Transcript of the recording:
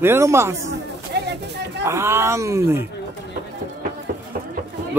Miren nomás. Ande.